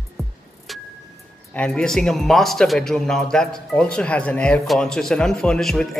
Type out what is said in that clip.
And we are seeing a master bedroom now that also has an aircon. So it's an unfurnished with